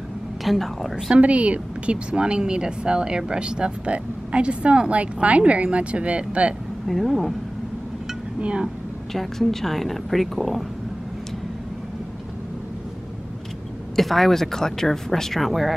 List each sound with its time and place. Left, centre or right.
0.4 s speech: centre
1.1 s speech: right
6.9 s speech: centre
8.4 s speech: right
9.1 s speech: centre
13.9 s speech: centre